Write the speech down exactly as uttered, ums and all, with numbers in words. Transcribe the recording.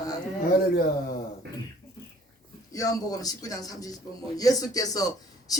할렐루야. 요한복음 십구 장 삼십 번 예수께서.